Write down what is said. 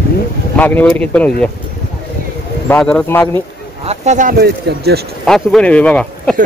मागणी वगैरे किती पण होती बाजारात मागणी? आत्ताच आलो इतक्यात जस्ट. असं पण आहे बघा.